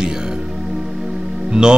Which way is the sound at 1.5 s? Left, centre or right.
Right.